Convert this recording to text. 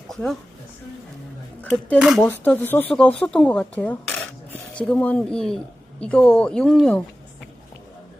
고요. 그때는 머스터드 소스가 없었던 것 같아요. 지금은 이거 육류.